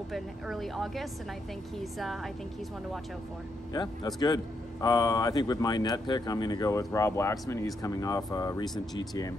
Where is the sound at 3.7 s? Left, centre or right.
Centre.